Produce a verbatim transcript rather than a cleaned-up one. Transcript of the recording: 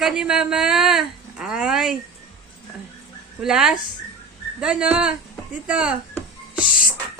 Ni Mama. Ay. Hulas. Doon oh. Dito. Shh.